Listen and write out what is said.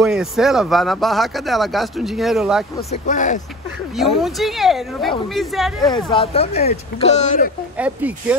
Conhecê-la, vá na barraca dela, gasta um dinheiro lá que você conhece. E um dinheiro, não vem com miséria, não. Exatamente, o bagulho é pequeno.